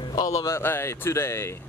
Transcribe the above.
All of LA today.